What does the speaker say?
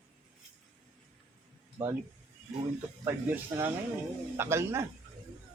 Balik, going to 5 years na nga ngayon eh. Tagal na.